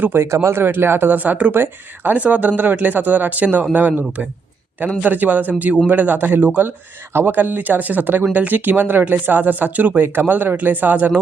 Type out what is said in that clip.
रुपये, कमाल दर भेटले 8060 रुपये आणि सर्वात दर भेटले 7899 रुपये. त्यानंतरची बाजार समिती उंबेडे जात आहे लोकल. आवक आलेली 417 क्विंटलची. किमान दर भेटले 6700 रुपये, कमाल दर भेटले 6900.